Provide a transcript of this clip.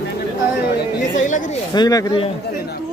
ये सही लग रही है, सही लग रही है।